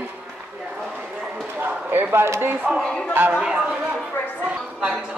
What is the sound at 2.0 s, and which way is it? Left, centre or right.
Speech, right.